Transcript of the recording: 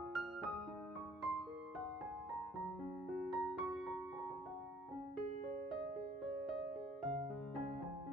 (no speech)